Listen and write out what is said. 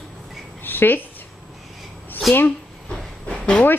6, 7, 8.